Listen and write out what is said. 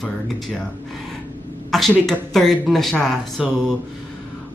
Gid siya. Actually, ka-third na siya. So,